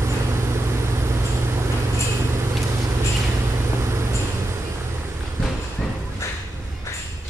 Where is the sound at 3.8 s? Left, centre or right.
Right.